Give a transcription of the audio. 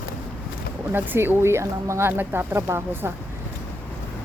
Nagsiuwian ng mga nagtatrabaho sa.